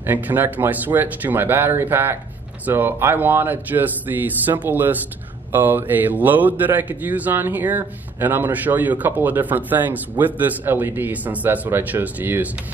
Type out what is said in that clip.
And connect my switch to my battery pack. So I wanted just the simplest of a load that I could use on here, and I'm going to show you a couple of different things with this LED since that's what I chose to use.